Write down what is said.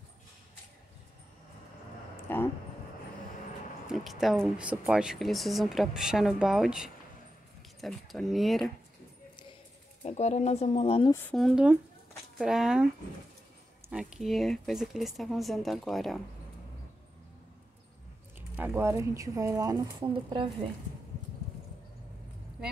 Tá? Aqui tá o suporte que eles usam pra puxar no balde. Aqui tá a bitoneira. Agora nós vamos lá no fundo pra... Aqui é a coisa que eles estavam usando agora, ó. Agora a gente vai lá no fundo pra ver.